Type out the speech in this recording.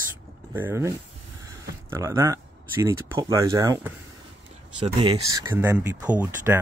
Bear with me. They're like that. So you need to pop those out so this can then be pulled down.